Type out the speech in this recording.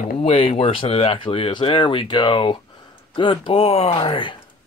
Way worse than it actually is. There we go. Good boy.